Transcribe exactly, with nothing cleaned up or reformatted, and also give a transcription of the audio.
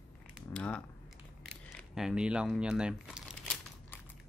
Đó, hàng ni lông nha anh em.